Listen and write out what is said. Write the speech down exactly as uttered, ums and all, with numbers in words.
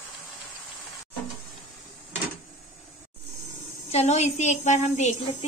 चलो इसे एक बार हम देख लेते।